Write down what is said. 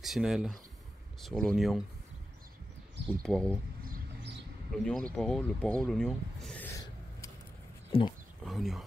Coccinelle sur l'oignon ou le poireau. L'oignon, le poireau, le poireau, l'oignon. Non, l'oignon.